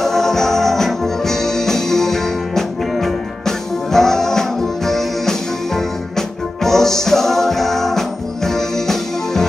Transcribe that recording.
Lonely, oh so lonely.